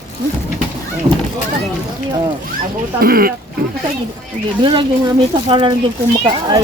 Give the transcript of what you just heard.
Oh, abutan. Di lang yung lamisa para lang yung kumaka.